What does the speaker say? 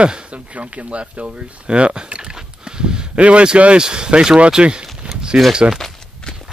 Some drunken leftovers. Yeah. Anyways, guys, thanks for watching. See you next time.